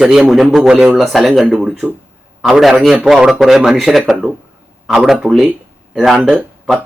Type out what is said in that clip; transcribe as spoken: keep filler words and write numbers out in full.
ചെറിയ മുനമ്പ് പോലെയുള്ള സ്ഥലം കണ്ടുപിടിച്ചു. അവിടെ ഇറങ്ങിയപ്പോൾ അവിടെ കുറേ മനുഷ്യരെ കണ്ടു. അവിടെ പുള്ളി ഏതാണ്ട് പത്ത്.